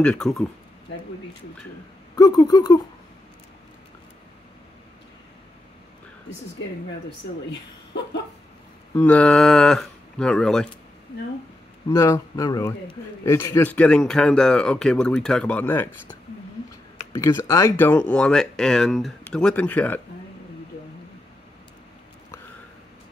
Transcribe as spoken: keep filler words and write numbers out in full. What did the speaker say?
Just cuckoo. That would be true, too. Cuckoo, cuckoo. This is getting rather silly. Nah, not really. No? No, not really. Okay, whatever you say. It's just getting kind of, okay, what do we talk about next? Mm-hmm. Because I don't want to end the whip and chat. I know you don't.